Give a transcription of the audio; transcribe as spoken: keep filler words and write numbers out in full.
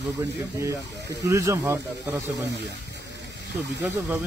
Development करके एक tourism hub तरह से बन गया। So because of.